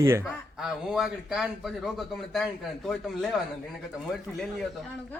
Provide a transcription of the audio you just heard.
હા, હું આગળ કાન પછી રોગો તમને તાણ કરે તોય તમે લેવાના નથી. એના કરતા મોરથી લઈ લ્યો તો.